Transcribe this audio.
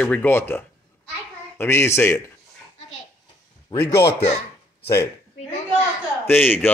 Ricotta. Let me hear you say it. Okay. Ricotta. Say it. Ricotta. There you go.